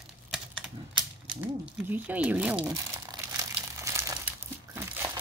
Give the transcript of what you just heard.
Okay.